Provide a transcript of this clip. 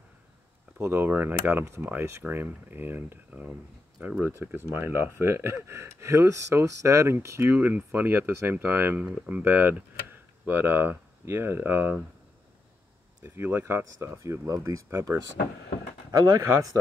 I pulled over and I got him some ice cream, and that really took his mind off it. It was so sad and cute and funny at the same time. I'm bad. But yeah, if you like hot stuff, you'd love these peppers. I like hot stuff.